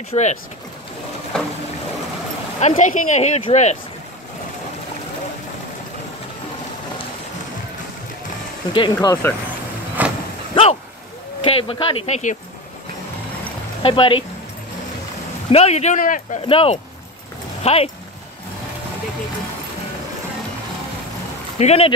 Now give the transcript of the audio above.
Risk. I'm taking a huge risk. I'm getting closer. No! Okay, Makani, thank you. Hi, buddy. No, you're doing it right. No. Hi. You're gonna do